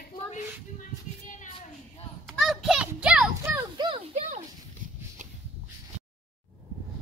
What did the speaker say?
Mommy. Okay, go, go, go, go.